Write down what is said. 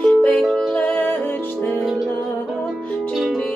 They pledged their love to me.